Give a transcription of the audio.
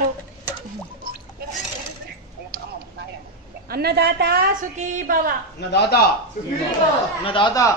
అన్నదాత సుఖీ భవ. అన్నదాత, అన్నదాత.